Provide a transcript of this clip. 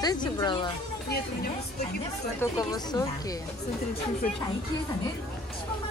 Эти брала? Нет, у меня высокие. Только высокие. Смотри, с мешочком.